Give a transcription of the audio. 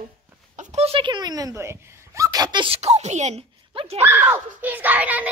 Of course I can remember it. Look at the scorpion! My dad. Oh, he's going.